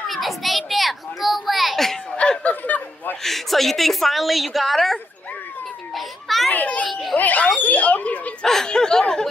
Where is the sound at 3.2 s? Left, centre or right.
Centre.